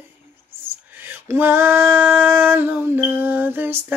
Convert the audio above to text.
While on others.